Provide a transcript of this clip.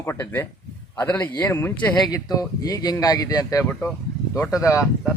ಕೊಟ್ಟಿದ್ವಿ. ಅದರಲ್ಲಿ ಏನು ಮುಂಚೆ ಹೇಗಿತ್ತು, ಈಗ ಹೆಂಗಾಗಿದೆ ಅಂತ ಹೇಳ್ಬಿಟ್ಟು ತೋಟದ.